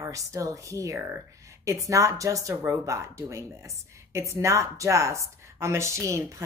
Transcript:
Are still here. It's not just a robot doing this. It's not just a machine.